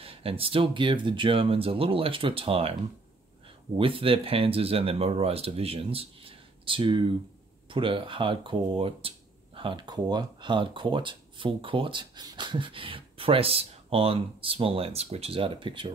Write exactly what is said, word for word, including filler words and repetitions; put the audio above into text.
and still give the Germans a little extra time with their panzers and their motorized divisions to put a hard court, hardcore, hard court, full court press on Smolensk, which is out of picture.